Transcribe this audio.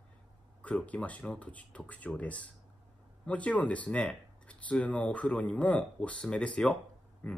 黒木真白の特徴です。もちろんですね、普通のお風呂にもおすすめですよ。